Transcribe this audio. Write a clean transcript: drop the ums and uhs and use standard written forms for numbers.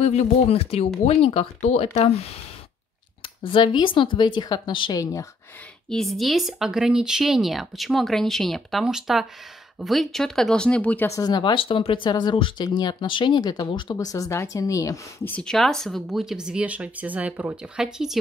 Вы в любовных треугольниках, то это зависнут в этих отношениях. И здесь ограничения. Почему ограничения? Потому что вы четко должны будете осознавать, что вам придется разрушить одни отношения для того, чтобы создать иные. И сейчас вы будете взвешивать все за и против. Хотите